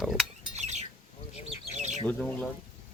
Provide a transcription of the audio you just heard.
દૂધ લાવજો.